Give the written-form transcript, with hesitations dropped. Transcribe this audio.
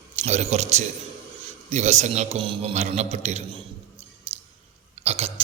അവർ കുറച്ച് ദിവസങ്ങൾക്ക് മുമ്പ് മരണപ്പെട്ടിരുന്നു. ആ കത്ത്.